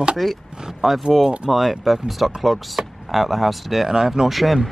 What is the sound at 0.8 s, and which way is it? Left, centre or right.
Speech, centre.